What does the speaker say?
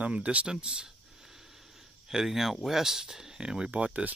Some distance, heading out west, and we bought this